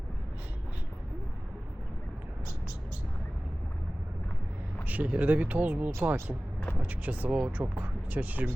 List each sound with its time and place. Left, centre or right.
4.9 s speech: right